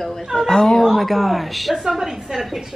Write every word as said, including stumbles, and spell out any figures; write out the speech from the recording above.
Oh my gosh. Somebody sent a picture.